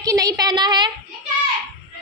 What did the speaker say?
कि नहीं पहना है?